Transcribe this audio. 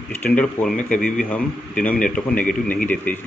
Standard form में कभी भी हम डिनोमिनेटर को नेगेटिव नहीं लेते।